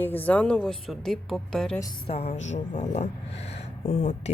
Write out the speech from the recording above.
Їх заново сюди попересаджувала. От, і